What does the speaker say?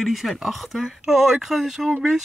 Jullie zijn achter. Oh, ik ga ze zo missen.